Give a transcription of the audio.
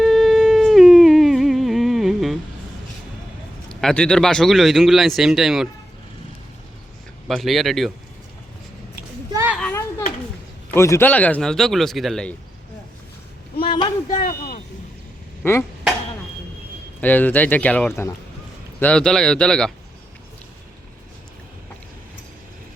আর তুই তোর বাসগুলো ইদুনগুলো সেম টাইম ওর বাস লইয়া রেডিও। ওই জুতা লাগাস না, জুতা গুলোস কিতার লাগি? আমার জুতা এরকম আছে। হুম, আচ্ছা, জুতা এটা খেয়াল করতে না। যা, জুতা লাগা, জুতা লাগা।